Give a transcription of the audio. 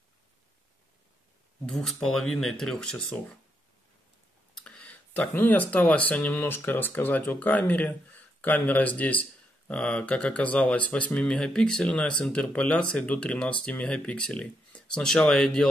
2,5-3 часов. Так, ну и осталось немножко рассказать о камере. Камера здесь, как оказалось, 8-мегапиксельная с интерполяцией до 13 мегапикселей. Сначала я делал